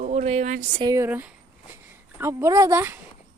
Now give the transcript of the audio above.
Orayı ben seviyorum. Ama burada.